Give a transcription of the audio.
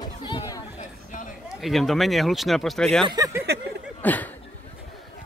Idem do menej hlučného prostredia.